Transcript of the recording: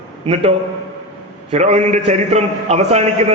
എന്നിട്ടോ ഫിർഔനിന്റെ ചരിത്രം അവസാനിക്കുന്നത്.